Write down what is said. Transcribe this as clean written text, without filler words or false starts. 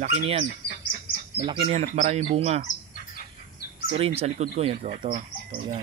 Malaki niyan. Malaki niyan at maraming bunga. Ito rin sa likod ko yan. Ito, yan.